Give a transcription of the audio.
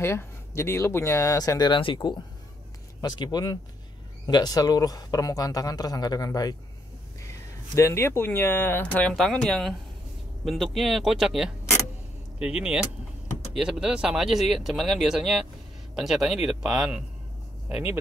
Ya. Jadi lo punya senderan siku meskipun nggak seluruh permukaan tangan tersangga dengan baik. Dan dia punya rem tangan yang bentuknya kocak ya, kayak gini ya. Ya sebenarnya sama aja sih, cuman kan biasanya pencetannya di depan. Nah, ini.